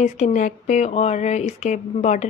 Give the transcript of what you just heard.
इसके नेक पे और इसके बॉर्डर।